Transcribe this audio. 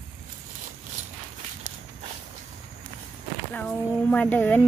เรามาเดิน